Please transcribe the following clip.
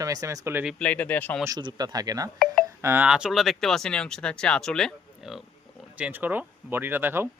SMS করলে রিপ্লাইটা দেওয়ার সময় সুযোগটা থাকে না। আঁচলটা দেখতে পাচ্ছেন, এই অংশে থাকছে আঁচলে। চেঞ্জ করো, বডিটা দেখাও।